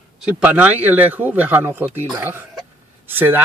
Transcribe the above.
Sí, Panai eleju vehanojotilach. Se da.